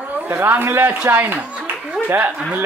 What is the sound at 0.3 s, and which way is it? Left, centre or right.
Speech, right.